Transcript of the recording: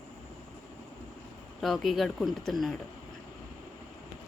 Rocky గాడు కుంటుతున్నాడు.